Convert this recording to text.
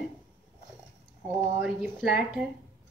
और ये फ्लैट है।